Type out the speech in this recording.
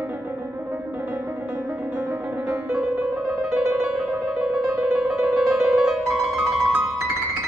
(no speech)